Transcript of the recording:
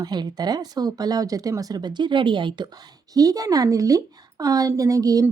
ಹೇಳ್ತಾರೆ. ಸೊ ಪಲಾವ್ ಜೊತೆ ಮೊಸರು ಬಜ್ಜಿ ರೆಡಿ ಆಯಿತು. ಈಗ ನಾನಿಲ್ಲಿ ನನಗೇನು.